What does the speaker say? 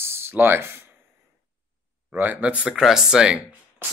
Life, right? That's the crass saying.